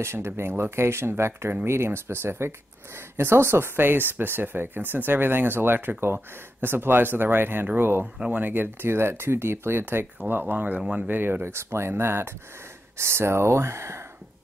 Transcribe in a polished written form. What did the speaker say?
Addition to being location, vector, and medium specific, it's also phase specific, and since everything is electrical, this applies to the right-hand rule. I don't want to get into that too deeply. It'd take a lot longer than one video to explain that. So,